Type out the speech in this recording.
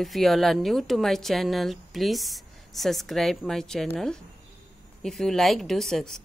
If you all are new to my channel, please subscribe my channel. If you like, do subscribe.